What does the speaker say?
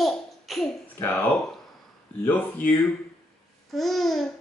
Scout. Love you.